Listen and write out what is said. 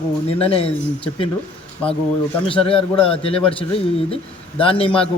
నిన్ననే చెప్పిండ్రు, మాకు కమిషనర్ గారు కూడా తెలియపరిచిండ్రు. ఇది దాన్ని మాకు.